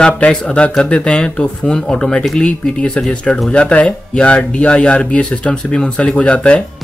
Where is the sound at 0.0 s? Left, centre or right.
Left.